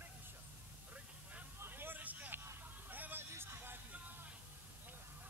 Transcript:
Егорочка, дай водички попить.